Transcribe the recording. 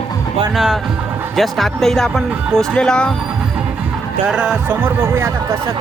पण जस्ट आत्ता इथं आपण पोचलेलो आहोत. तर समोर बघूया आता कसं.